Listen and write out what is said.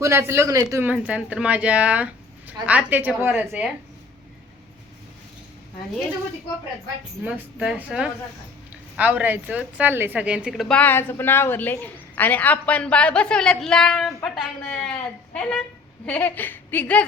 कुणाचं लग्न आहे तुम्ही म्हणता तर माझ्या आत्याच्या पोराचं आहे. आणि मस्त असं आवरायचं चाललंय सगळ्यांचं. इकडं बाळाचं पण आवरलंय आणि आपण बाळ बसवल्यात लांब पटांगणात, है ना? ती गज.